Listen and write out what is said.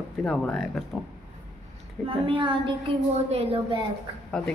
ना बनाया कर तू, ठीक है? मम्मी, आदि की वो ले लो बैग। आदि।